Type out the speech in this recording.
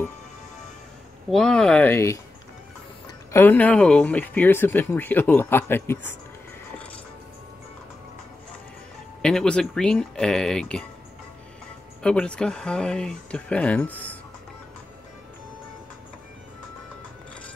Why? Oh no, my fears have been realized. And it was a green egg. Oh, but it's got high defense.